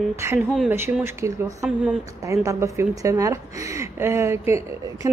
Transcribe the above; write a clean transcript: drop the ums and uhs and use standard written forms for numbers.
نطحنهم ماشي مشكل، واخا هما مقطعين ضربه فيهم تماره.